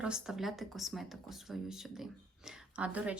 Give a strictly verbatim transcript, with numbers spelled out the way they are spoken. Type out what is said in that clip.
Розставляти косметику свою сюди. А, до речі,